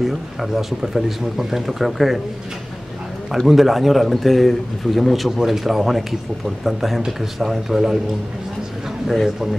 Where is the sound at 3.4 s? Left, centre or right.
Centre.